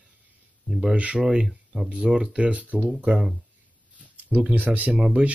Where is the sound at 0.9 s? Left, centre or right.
Right.